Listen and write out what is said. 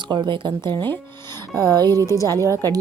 ಕೊಳ್ಬೇಕಂತೇಳಿ ಈ ರೀತಿ ಜಾಲಿ ಒಳಗೆ ಕಡ್ಲೆ.